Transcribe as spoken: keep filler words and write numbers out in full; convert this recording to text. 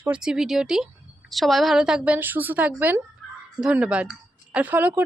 করছি ভিডিওটি। সবাই ভালো থাকবেন, সুস্থ থাকবেন, ধন্যবাদ। আর ফলো।